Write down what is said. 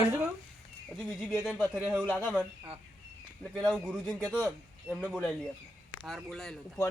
હજુ બીજી બે ત્રણ પથ્થરે એવું લાગે મને. હા. એટલે પેલા હું ગુરુજીને કહેતો હતો ને, એમને બોલાવી લઈએ આપણે. હાર બોલાયેલો. ફોન.